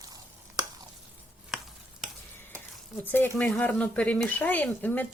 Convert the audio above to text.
Оце як ми гарно перемішаємо, і ми